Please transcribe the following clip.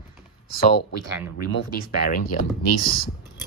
So we can remove this bearing here, this.